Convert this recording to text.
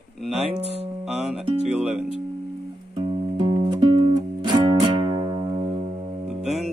Ninth and the 11th. Then